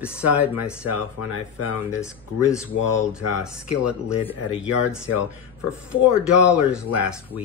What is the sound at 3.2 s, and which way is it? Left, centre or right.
Speech, left.